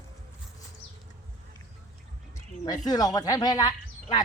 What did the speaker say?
ไปซื้อเหล้ามาแทนเพละ